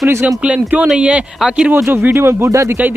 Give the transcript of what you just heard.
Police complain क्यों नहीं है, आखिर वो जो वीडियो में बुढ़ा दिखाई।